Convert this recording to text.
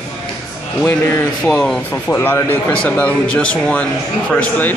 Winner from Fort Lauderdale, Christabel, who just won first place.